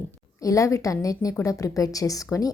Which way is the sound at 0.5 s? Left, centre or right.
Left.